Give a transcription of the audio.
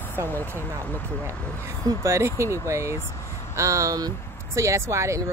Someone came out looking at me. But anyways, so yeah, that's why I didn't